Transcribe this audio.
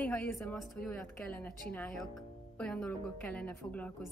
Néha érzem azt, hogy olyat kellene csináljak, olyan dolgokkal kellene foglalkozzak,